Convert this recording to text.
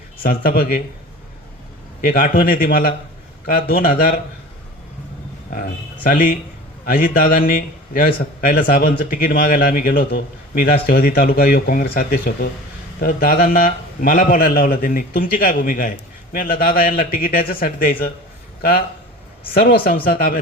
संस्थापक आहे. एक आठवण येते मला का 2000 साली अजितदादांनी ज्यावेळेस कैलास साहेबांचं तिकीट मागायला आम्ही गेलो होतो, मी राष्ट्रवादी तालुका युवक काँग्रेस अध्यक्ष होतो, तर दादांना मला बोलायला लावलं त्यांनी, तुमची काय भूमिका आहे? मी म्हटलं, दादा, यांना तिकीट याच्यासाठी द्यायचं का सर्व संस्था ताब्यात.